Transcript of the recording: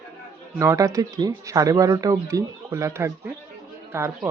9টা থেকে 12:30 অবধি খোলা থাকবে। তারপর।